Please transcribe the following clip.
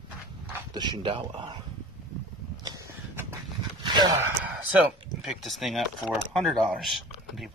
The Shindaiwa. So, picked this thing up for $100. People.